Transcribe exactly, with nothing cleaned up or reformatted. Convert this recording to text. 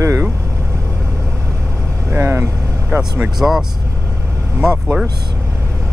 And got some exhaust mufflers.